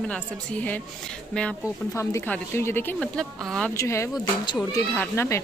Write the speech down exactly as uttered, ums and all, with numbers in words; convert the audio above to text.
मुनासिब सी है। मैं आपको ओपन फार्म दिखा देती हूँ। ये देखिए, मतलब आप जो है वो दिल छोड़ के घर ना बैठे।